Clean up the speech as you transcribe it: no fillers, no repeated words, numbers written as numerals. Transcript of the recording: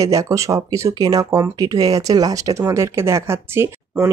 দেখো সব কিছু কেনা কমপ্লিট হয়ে গেছে, লাস্টে তোমাদেরকে দেখাচ্ছি।